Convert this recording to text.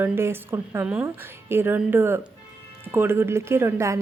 రెండు వేసుకుంటున్నాము. ఈ రెండు కోడిగుడ్లకి రెండు.